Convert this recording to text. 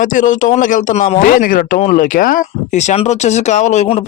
అయితే ఈ రోజు టౌన్ లోకి వెళ్తున్నాము. దేనికి టౌన్ లోకి? ఈ సెంటర్ వచ్చేసి కావాలి వైకుంఠ.